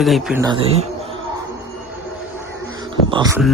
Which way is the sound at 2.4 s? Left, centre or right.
Centre.